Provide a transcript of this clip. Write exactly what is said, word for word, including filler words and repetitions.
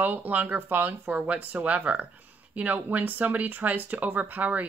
No longer falling for whatsoever. You know, when somebody tries to overpower